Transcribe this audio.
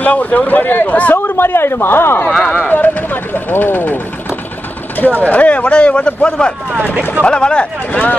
ஒரு செவுரு மாதிரி இருக்கும். செவுரு மாதிரி ஆயிடுமா? ஓ. அரே வடை வடை போது பார். வல வல.